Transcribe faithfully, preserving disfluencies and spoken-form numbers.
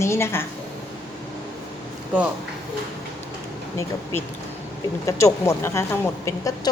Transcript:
นี้นะคะ ก็ นี่ก็ปิดเป็นกระจกหมดนะคะ ทั้งหมดเป็นกระจก